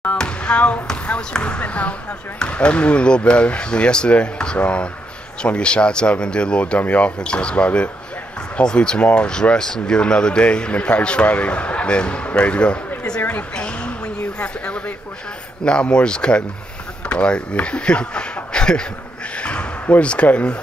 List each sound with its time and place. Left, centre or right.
0.4 s speech: left
6.8 s speech: left
13.6 s a sound: left
15.6 s speech: centre
19.3 s basketball bounce: left
20.0 s speech: left